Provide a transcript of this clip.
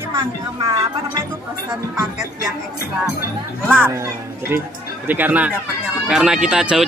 Apa namanya itu, pesan paket yang ekstra large. Nah, jadi karena kita jauh.